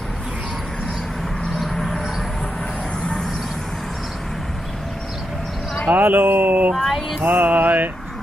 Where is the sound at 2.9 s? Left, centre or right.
Centre.